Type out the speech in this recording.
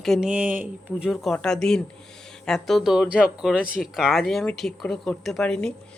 নিয়ে এই পুজোর কটা দিন এত দৌড়ঝাঁপ করেছি, কাজই আমি ঠিক করে করতে পারিনি।